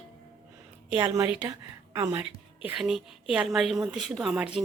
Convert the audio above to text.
এই আলমারিটা আমার, এখানে এই আলমারির মধ্যে শুধু আমার জিনিস।